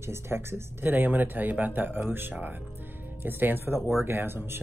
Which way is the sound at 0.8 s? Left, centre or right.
Right.